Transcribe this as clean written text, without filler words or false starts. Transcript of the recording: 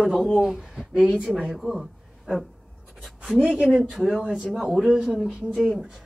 너무 매이지 말고 분위기는 조용하지만 오른손은 굉장히.